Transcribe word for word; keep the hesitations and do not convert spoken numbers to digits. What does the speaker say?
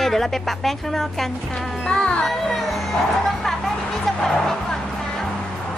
เดี๋ยวเราไปปะแป้งข้างนอกกันค่ะ จะลองปะแป้งที่พี่จะปะให้ก่อนค่ะ